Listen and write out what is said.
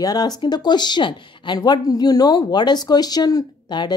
We are asking the question, and what you know, what is question? That